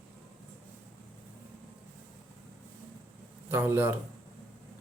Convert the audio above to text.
তাহলে আর।